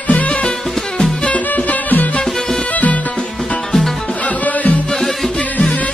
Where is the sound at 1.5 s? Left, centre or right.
Left.